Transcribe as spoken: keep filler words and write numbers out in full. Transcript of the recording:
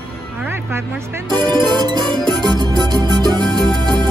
All right, five more spins.